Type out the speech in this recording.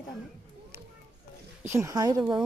You can hide a